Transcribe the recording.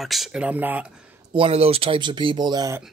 And I'm not one of those types of people that